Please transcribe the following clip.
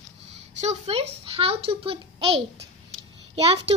So first, how to put 8. You have to